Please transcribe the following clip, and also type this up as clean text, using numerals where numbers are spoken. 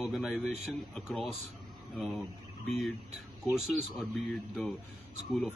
Organization across, be it courses or be it the School of